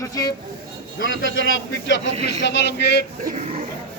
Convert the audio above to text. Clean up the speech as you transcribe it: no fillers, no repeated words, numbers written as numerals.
সচিব জনতা জনাব মির্জা ফখরুল ইসলাম আলমগীর।